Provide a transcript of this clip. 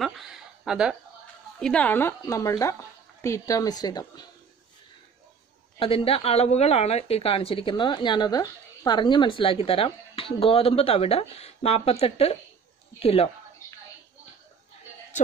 അത് ഇതാണ് നമ്മളുടെ തീറ്റ മിശ്രിതം. അതിന്റെ അളവുകളാണ് ഈ കാണിച്ചിരിക്കുന്നത്. ഞാനത് പറഞ്ഞ് മനസ്സിലാക്കി തരാം. ഗോതമ്പ് തവിട് 48 കിലോ.